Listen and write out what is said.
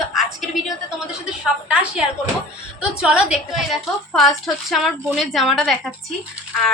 আজকের ভিডিওতে তোমাদের সাথে সবটা শেয়ার করব, তো চলো দেখতে পাই। দেখো, ফার্স্ট হচ্ছে আমার বোনের জামাটা দেখাচ্ছি। আর